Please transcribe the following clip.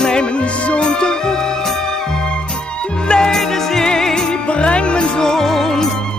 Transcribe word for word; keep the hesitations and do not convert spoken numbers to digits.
Mij mijn zoon terug. Bij de zee, breng mijn zoon.